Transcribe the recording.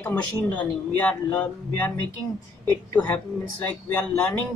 A machine learning. We are making it to happen. Means like we are learning.